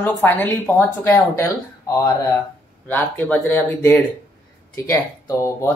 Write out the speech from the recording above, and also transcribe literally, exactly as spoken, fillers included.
हम लोग फाइनली पहुंच चुके हैं होटल और रात के बज रहे अभी डेढ़, ठीक है। तो बहुत।